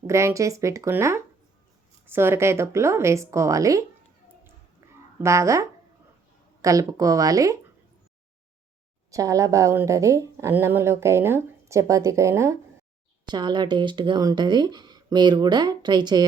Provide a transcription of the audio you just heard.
Grind చేసి పెట్టుకున్న సొరకాయ తొక్కులో వేసుకోవాలి. బాగా కలుపుకోవాలి. చాలా బాగుంటుంది. అన్నంలోకైనా చపాతీకైనా చాలా టేస్ట్గా ఉంటుంది. మీరు కూడా ట్రై చేయండి.